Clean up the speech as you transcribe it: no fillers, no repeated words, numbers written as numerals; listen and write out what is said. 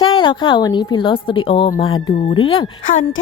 ใช่แล้วค่ะ วันนี้พิลโลสตูดิโอมาดูเรื่อง Haunted.